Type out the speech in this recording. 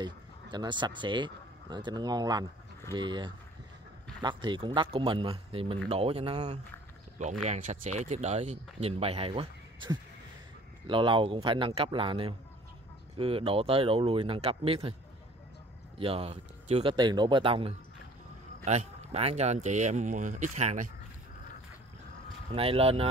Cho nó sạch sẽ, cho nó ngon lành. Vì đất thì cũng đất của mình mà, thì mình đổ cho nó gọn gàng sạch sẽ chứ đỡ nhìn bầy hầy quá. Lâu lâu cũng phải nâng cấp là anh em, cứ đổ tới đổ lui nâng cấp biết thôi. Giờ chưa có tiền đổ bê tông này. Đây, bán cho anh chị em ít hàng đây. Hôm nay lên.